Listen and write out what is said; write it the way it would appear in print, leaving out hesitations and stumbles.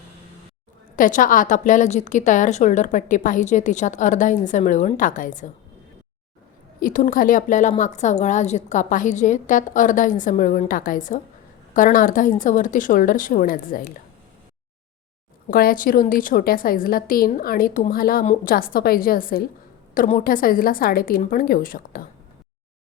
त्याच्या आत आपल्याला जितकी तयार शोल्डर पट्टी पाहिजे तिच्यात अर्धा इंच मिळवून टाकायचं. इथून खाली आपल्याला मागचा गळा जितका पाहिजे त्यात अर्धा इंच मिळवून टाकायचं, कारण अर्धा इंचवरती शोल्डर शिवण्यात जाईल. गळ्याची रुंदी छोट्या साईजला 3 आणि तुम्हाला जास्त पाहिजे असेल तर मोठ्या साईजला 3.5 पण घेऊ शकता.